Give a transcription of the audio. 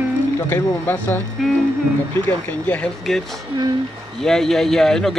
Nitoka hivyo Mombasa, nikapiga nikaingia Hell's Gate. Yeah. You know.